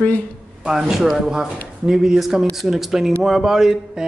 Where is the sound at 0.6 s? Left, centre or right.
Centre.